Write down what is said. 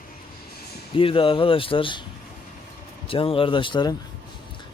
Bir de arkadaşlar, can kardeşlerim.